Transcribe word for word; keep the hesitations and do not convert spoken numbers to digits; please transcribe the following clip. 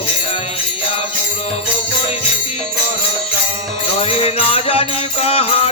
আইয়া পুরব কই রীতি পরসঙ্গ। নহে না জানি কাহা।